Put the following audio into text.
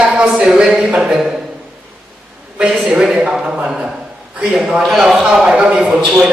เข้าเซเว่นที่มันเป็น ไม่ใช่เซเว่นในปั๊มน้ำมันอ่ะคืออย่างน้อยถ้าเราเข้าไปก็มีคนช่วย